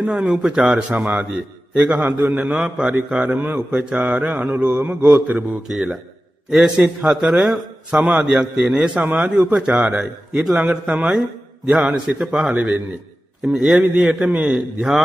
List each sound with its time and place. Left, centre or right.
0.0 s a man's voice: centre
2.0 s a man's voice: centre
4.8 s a man's voice: centre
5.1 s a man's voice: centre
5.7 s a man's voice: centre
8.0 s a man's voice: right
8.3 s a man's voice: centre
11.8 s a man's voice: centre